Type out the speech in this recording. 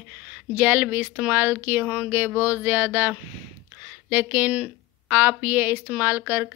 Jail भी इस्तेमाल किए होंगे बहुत ज़्यादा, लेकिन आप ये इस्तेमाल कर।